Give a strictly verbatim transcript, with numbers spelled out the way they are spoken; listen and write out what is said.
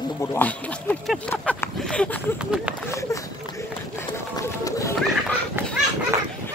Bodoh amat.